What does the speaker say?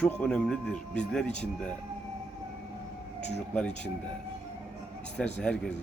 Çok önemlidir bizler için de, çocuklar için de, isterse herkes.